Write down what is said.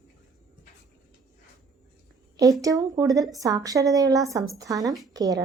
ഏറ്റവും കൂടുതൽ സാക്ഷരതയുള്ള സംസ്ഥാനം കേരളം.